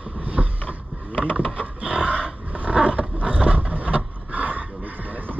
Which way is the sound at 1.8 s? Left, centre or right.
Right.